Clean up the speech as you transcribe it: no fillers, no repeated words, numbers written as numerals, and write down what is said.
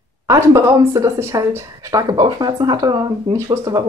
Atemberaubendste, dass ich halt starke Bauchschmerzen hatte und nicht wusste, warum.